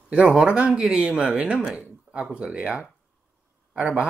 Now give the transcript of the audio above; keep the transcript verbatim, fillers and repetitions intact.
ඒතර හොරකම් කිරීම වෙනම අකුසලයක්. අර.